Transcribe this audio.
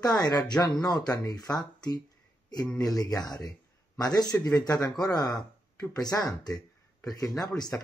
Era già nota nei fatti e nelle gare, ma adesso è diventata ancora più pesante perché il Napoli sta